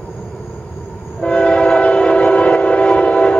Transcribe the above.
(no speech)